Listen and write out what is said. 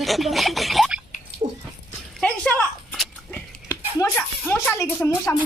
এই শালা মশা মশা লেগেছে, মশা।